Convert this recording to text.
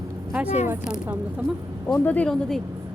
Her şey var çantamda, tamam. Onda değil, onda değil.